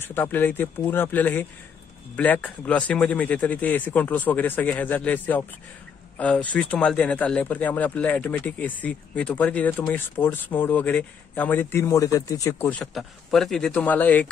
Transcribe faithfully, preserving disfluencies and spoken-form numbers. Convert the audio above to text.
शकता आपल्याला इथे पूर्ण आपल्याला हे ब्लॅक ग्लॉसीमध्ये मिळते. तर इथे एसी कंट्रोल्स वगैरे सगळे हॅझार्ड लाईटचे स्विच तुम्हाला देण्यात आले आहे. परत यामध्ये आपल्याला ऑटोमॅटिक एसी मिळतो. परत इथे तुम्ही स्पोर्ट्स मोड वगैरे यामध्ये तीन मोड येतात, ते चेक करू शकता. परत इथे तुम्हाला एक.